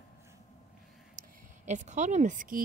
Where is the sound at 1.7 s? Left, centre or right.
Right.